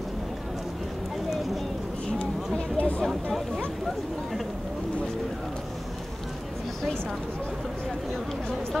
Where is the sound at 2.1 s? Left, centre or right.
Centre.